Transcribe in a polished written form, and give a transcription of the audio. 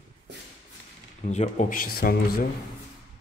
Инҷа общий санузел.